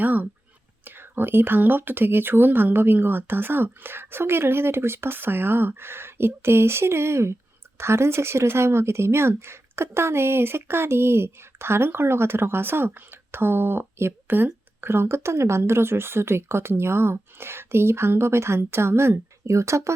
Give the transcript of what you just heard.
이 방법도 되게 좋은 방법인 것 같아서 소개를 해드리고 싶었어요. 이때 실을 다른 색 실을 사용하게 되면 끝단에 색깔이 다른 컬러가 들어가서 더 예쁜 그런 끝단을 만들어줄 수도 있거든요. 근데 이 방법의 단점은 이 첫